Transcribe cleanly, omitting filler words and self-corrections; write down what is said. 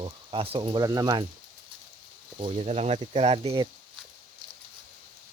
Kaso umulan naman. O, yan na lang natitira liit.